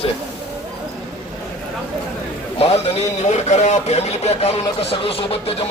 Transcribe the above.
मालधनी निवड करा, family pack काढू नका, सगळं सोबत त्याच्या.